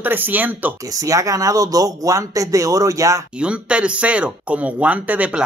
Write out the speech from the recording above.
300, que se ha ganado dos guantes de oro ya y un tercero como guante de plata.